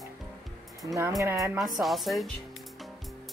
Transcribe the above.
Now I'm going to add my sausage.